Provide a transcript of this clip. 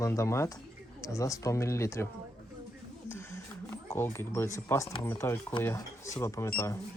Blend-a-med за 100 мл. Colgate, бо це паста пам'ятають, коли я себе пам'ятаю.